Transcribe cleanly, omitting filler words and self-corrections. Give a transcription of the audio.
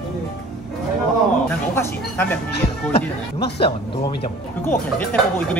なんかおかしい。320円のクオリティじゃない。うまそうやもん、どう見ても。福岡に絶対ここ行くべ。